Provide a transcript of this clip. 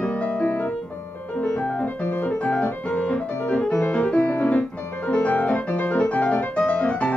(no speech)